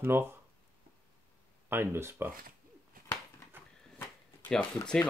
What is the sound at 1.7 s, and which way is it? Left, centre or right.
Speech, right.